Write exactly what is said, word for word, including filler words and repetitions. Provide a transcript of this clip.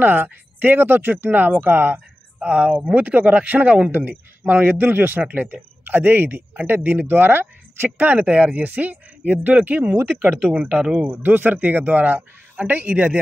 తీగతో చుట్టిన ఒక మూతికి ఒక రక్షణగా ఉంటుంది. మనం ఎద్దులు చూసినట్లయితే అదే ఇది. అంటే దీని ద్వారా చిక్కాని తయారు చేసి ఎద్దులకి మూతికి కడుతూ ఉంటారు దూసరి తీగ ద్వారా. అంటే ఇది అదే.